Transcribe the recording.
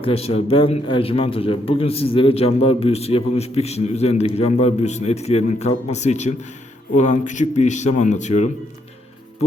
Arkadaşlar, ben Ercüment Hoca. Bugün sizlere cambar büyüsü yapılmış bir kişinin üzerindeki cambar büyüsünün etkilerinin kalkması için olan küçük bir işlem anlatıyorum.